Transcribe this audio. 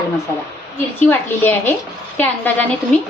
मसाला. मिरची वाटलेली आहे, त्या अंदाजाने तुम्ही.